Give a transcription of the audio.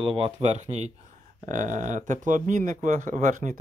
кВт верхній теплообмінник, верхній.